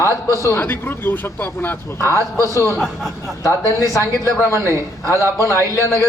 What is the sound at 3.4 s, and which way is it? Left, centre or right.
Speech, left.